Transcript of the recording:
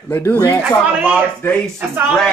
They do that. We talk about they some.